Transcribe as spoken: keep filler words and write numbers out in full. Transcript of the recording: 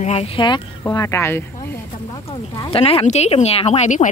Ra khác quá trời. Đó, trong đó có một trái. Tôi nói thậm chí trong nhà không ai biết ngoài.